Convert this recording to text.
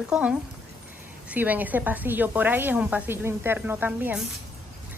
Balcón. Si ven ese pasillo por ahí, es un pasillo interno también.